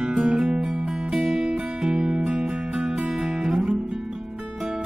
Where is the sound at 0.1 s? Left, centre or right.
Right.